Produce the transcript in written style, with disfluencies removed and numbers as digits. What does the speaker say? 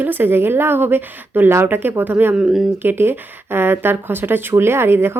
সে জায়গায় লাউ হবে। তো লাউটাকে প্রথমে কেটে তার খোসাটা ছুলে আর এই দেখো।